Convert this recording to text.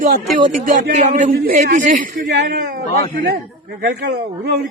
আত্মীয় ওদিক দিয়ে আত্মীয়, আমি তখন এই পিছিয়ে।